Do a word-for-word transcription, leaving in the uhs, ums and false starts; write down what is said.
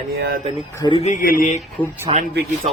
आणि अं, त्यांनी खरेदी केली आहे खूप छानपैकी.